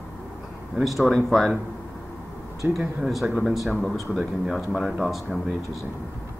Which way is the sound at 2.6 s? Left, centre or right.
Right.